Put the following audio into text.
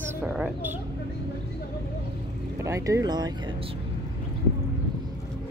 For it, but I do like it.